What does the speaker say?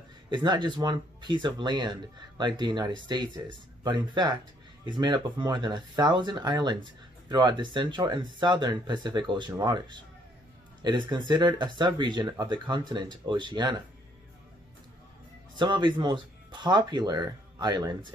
is not just one piece of land like the United States is, but in fact is made up of more than 1,000 islands throughout the central and southern Pacific Ocean waters. It is considered a subregion of the continent Oceania. Some of its most popular islands